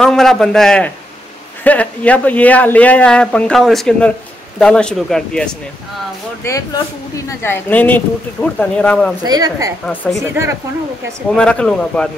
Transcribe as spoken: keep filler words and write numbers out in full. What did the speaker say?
वाला बंदा है। ये अब ये ले आया है पंखा और इसके अंदर डालना शुरू कर दिया इसने। हाँ, वो देख लो, टूट ही ना जाए। नहीं नहीं, टूट टूटता नहीं, आराम आराम से। सही रखा है? हाँ, सही। सीधा रखो ना, वो कैसे? वो मैं रख लूंगा बाद में।